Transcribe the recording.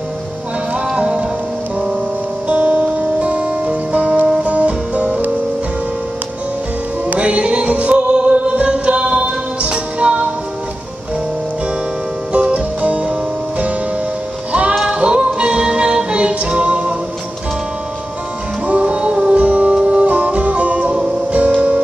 Waiting for the dawn to come. I open every door. Ooh.